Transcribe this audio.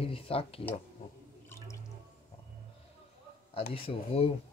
Isso aqui, ó. Aí disse, eu vou.